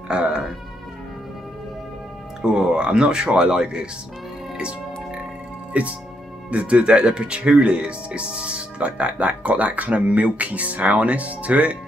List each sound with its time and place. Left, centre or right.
0.1 s speech: centre
2.4 s speech: centre
4.6 s music: centre
5.7 s speech: right